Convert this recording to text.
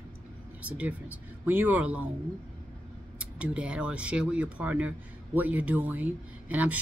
There's a difference. When you are alone, do that, or share with your partner what you're doing. And I'm